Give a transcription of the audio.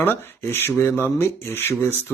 യേശുവേ നന്ദി, യേശുവേ സ്തുതി.